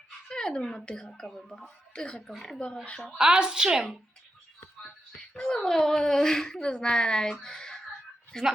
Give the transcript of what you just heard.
Ну, я думаю, тигрика виберу. Тигрика виберу, що. А з чим? Ну, вибрав, не знаю навіть.